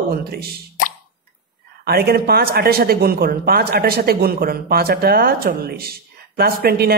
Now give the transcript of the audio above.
29। আর এখানে 5 8-এর সাথে গুণ করুন, 5 8-এর সাথে গুণ করুন, 5 8 40 প্লাস 29।